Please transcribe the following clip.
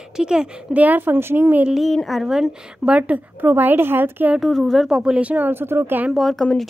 ठीक है। They are functioning mainly in urban but provide health care to rural population also through camp और community.